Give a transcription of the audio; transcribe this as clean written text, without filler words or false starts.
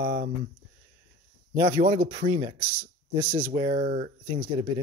Now, if you want to go premix, this is where things get a bit